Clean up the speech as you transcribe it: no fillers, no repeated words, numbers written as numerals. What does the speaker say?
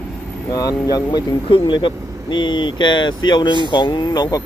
งานยังไม่ถึงครึ่งเลยครับ นี่แค่เสี้ยวหนึ่งของหนองผัก